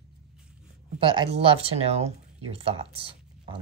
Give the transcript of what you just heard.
But I'd love to know your thoughts on